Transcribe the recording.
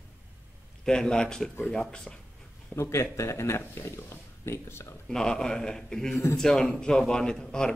Tee läksyt kun jaksa. Nuketta ja energiajuoma, niinkö se oli? No se on vaan niitä.